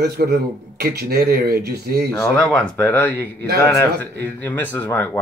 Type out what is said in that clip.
It's got a little kitchenette area just here. You see. Oh, that one's better. You don't have to. Your missus won't.